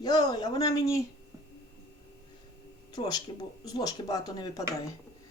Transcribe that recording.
Йой, а вона мені трошки, бо з ложки багато не випадає.